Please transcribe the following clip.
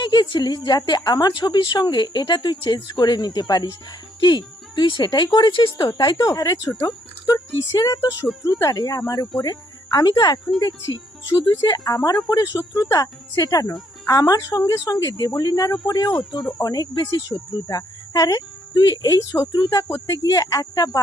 গেছিলিস যাতে আমার ছবির সঙ্গে এটা তুই চেঞ্জ করে নিতে পারিস। কি তুই সেটাই করেছিস তো, তাই তো? আরে ছোট, তোর কিসের এত শত্রুতা রে আমার উপরে? আমি তো এখন দেখছি শুধু যে আমার উপরে শত্রুতা সেটা নয়, আমার সঙ্গে সঙ্গে দেবলীনার উপরেও তোর অনেক বেশি শত্রুতা। হ্যাঁ রে, তুই এই শত্রুতা করতে গিয়ে একটা